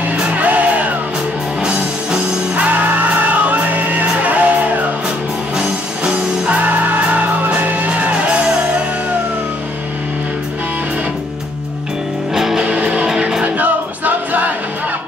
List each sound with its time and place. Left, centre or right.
0.0 s music: right
1.6 s music: centre
2.5 s music: right
12.4 s music: centre
12.6 s music: right
13.1 s music: centre
13.4 s music: right